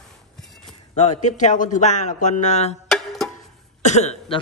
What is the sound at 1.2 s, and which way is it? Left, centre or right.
Speech, left.